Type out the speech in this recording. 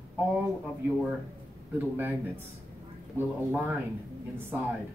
All of your little magnets will align inside.